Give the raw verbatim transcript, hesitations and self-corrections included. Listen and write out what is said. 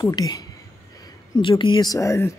Scooty जो कि ये।